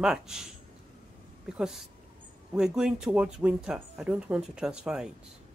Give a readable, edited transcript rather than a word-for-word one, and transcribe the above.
March, because we're going towards winter. I don't want to transfer it.